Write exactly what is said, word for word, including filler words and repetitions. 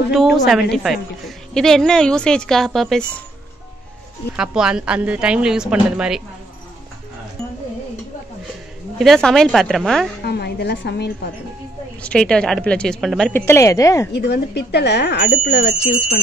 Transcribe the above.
Two seventy five. இது என்ன யூசேஜ்க்காக purpose? அப்போ அந் அந்த டைமில் யூஸ் பண்ணது மாதிரி. இதெல்லாம் சமையல் பாத்திரமா? ஆமா, இதெல்லாம் சமையல் பாத்திரம். ஸ்ட்ரெயிட்டாக அடுப்பில் வச்சு யூஸ் பண்ணுற மாதிரி. பித்தளை அது? இது வந்து பித்தளை, அடுப்புல வச்சு யூஸ்.